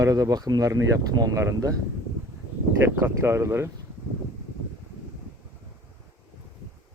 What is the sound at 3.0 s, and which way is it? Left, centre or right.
Speech, right.